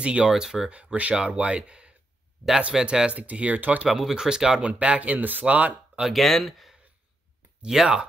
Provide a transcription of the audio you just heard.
Yards for Rachaad White. That's fantastic to hear. Talked about moving Chris Godwin back in the slot again. Yeah.